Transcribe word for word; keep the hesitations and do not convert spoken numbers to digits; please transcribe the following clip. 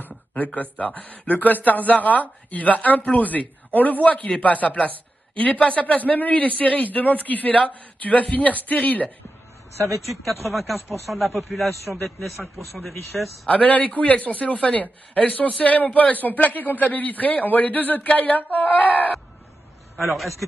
Le costard. Le costard Zara, il va imploser. On le voit qu'il est pas à sa place. Il est pas à sa place. Même lui, il est serré. Il se demande ce qu'il fait là. Tu vas finir stérile. Savais-tu que quatre-vingt-quinze pour cent de la population détenait cinq pour cent des richesses? Ah ben là, les couilles, elles sont cellophanées. Elles sont serrées, mon pauvre. Elles sont plaquées contre la baie vitrée. On voit les deux œufs de caille, là. Ah. Alors, est-ce que